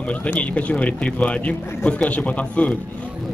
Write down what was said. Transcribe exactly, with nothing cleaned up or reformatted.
Думаешь, да не, не хочу говорить три, два, один, пускай еще потанцуют.